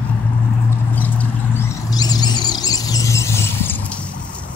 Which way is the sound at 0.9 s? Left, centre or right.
Centre.